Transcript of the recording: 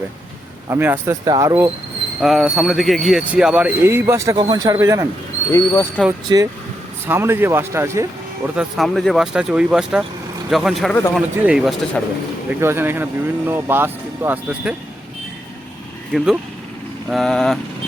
আমি আস্তে আস্তে আরও সামনের দিকে এগিয়ে যাচ্ছি। আবার এই বাসটা কখন ছাড়বে জানেন? এই বাসটা হচ্ছে সামনে যে বাসটা আছে, অর্থাৎ সামনে যে বাসটা আছে ওই বাসটা যখন ছাড়বে তখন হচ্ছে এই বাসটা ছাড়বে। দেখতে পাচ্ছেন এখানে বিভিন্ন বাস কিন্তু আস্তে আস্তে কিন্তু।